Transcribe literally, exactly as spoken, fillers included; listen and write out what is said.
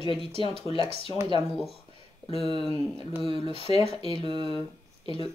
Dualité entre l'action et l'amour, le, le, le faire et le, et le